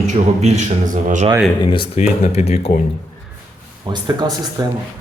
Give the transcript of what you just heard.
Нічого більше не заважає і не стоїть на підвіконні. Ось така система.